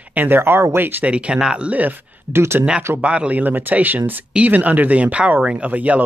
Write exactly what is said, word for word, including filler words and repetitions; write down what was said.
and there are weights that he cannot lift due to natural bodily limitations, even under the empowering of a yellow.